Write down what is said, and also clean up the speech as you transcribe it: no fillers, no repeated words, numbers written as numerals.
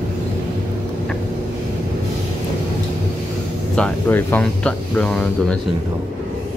在瑞芳站，瑞芳站准备行头。